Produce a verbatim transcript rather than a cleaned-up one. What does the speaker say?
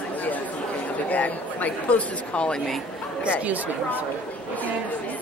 Yeah, okay, I'll be back. My post is calling me. Okay. Excuse me. I'm sorry.